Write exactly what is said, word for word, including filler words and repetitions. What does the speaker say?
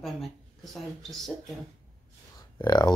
By my, because I would just sit there. Yeah.